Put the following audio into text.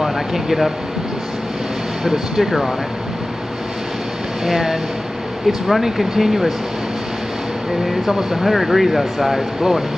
I can't get up to put a sticker on it. And it's running continuously. And it's almost 100 degrees outside. It's blowing.